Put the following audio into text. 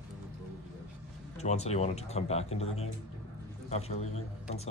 Juwan said he wanted to come back into the game after leaving on.